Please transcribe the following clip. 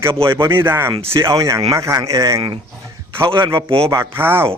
กระบวยบ่มีด้ามสิเอาหยังมาข้างแอง เขาเอิ้นว่าโปบากพร้าว